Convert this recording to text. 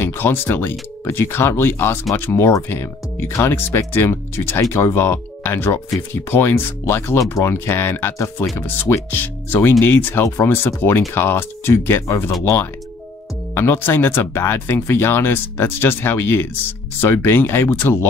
Constantly, but you can't really ask much more of him. You can't expect him to take over and drop 50 points like a LeBron can at the flick of a switch. So he needs help from his supporting cast to get over the line. I'm not saying that's a bad thing for Giannis, that's just how he is. So being able to